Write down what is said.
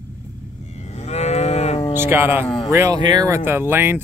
She's got a reel here with a lane.